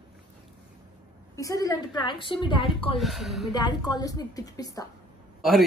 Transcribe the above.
ఈసారి ఇలాంటి ప్రాంక్స్ మీ డాడీకి కాల్ చేస్తాను, మీ డాడీకి కాల్ చేసి నీకు తిట్టిపిస్తా.